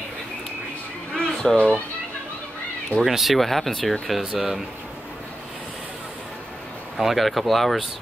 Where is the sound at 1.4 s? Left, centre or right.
Centre.